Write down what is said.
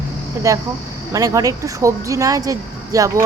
তো দেখো মানে ঘরে একটু সবজি না যে যাব।